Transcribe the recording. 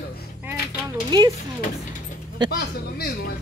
Son los mismos. No pasa lo mismo.